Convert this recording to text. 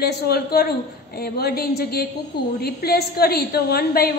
Solve કરું, એ બર્ડની જગ્યાએ કુકુ replace કરી તો વન બાય.